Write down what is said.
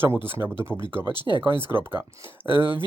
Czemu Tusk miałby to publikować? Nie, koniec, kropka.